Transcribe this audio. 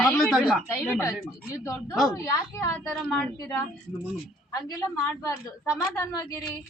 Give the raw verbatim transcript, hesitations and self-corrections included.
ದಯವಿಟ್ಟು ನೀವು ದೊಡ್ಡವರು ಯಾಕೆ ಆ ತರ ಮಾಡ್ತೀರಾ? ಹಂಗೆಲ್ಲ ಮಾಡ್ಬಾರ್ದು, ಸಮಾಧಾನವಾಗಿರಿ.